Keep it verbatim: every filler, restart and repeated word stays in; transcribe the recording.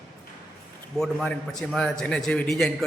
Board મારીને પછી મારે જેને જેવી ડિઝાઇન.